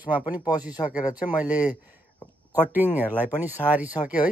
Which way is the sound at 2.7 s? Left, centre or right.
Centre.